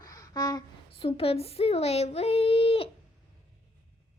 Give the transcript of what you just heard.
А суперсила і ви.